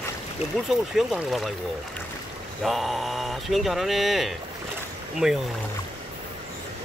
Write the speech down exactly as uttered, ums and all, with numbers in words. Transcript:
이거 물속으로 수영도 하는 거 봐봐, 이거. 야, 수영 잘하네. 어머야.